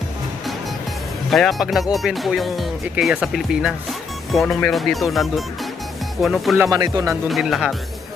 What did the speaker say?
Kaya pag nag-open po yung IKEA sa Pilipinas, kung anong meron dito, nandun. Kung anong po laman ito, nandun din lahat.